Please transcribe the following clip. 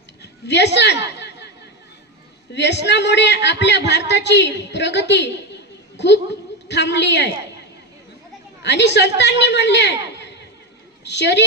व्यसनामुळे आपल्या भारताची प्रगती खूप थांबली आहे. आणि संतांनी म्हणले आहे, शरीर.